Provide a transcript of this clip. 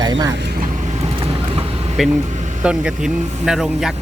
ญ่มาก เป็นต้นกระถินนรงค์ยักษ์